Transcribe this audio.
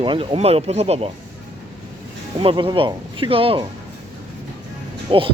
완전 엄마 옆에 서봐봐. 엄마 옆에 서봐. 키가.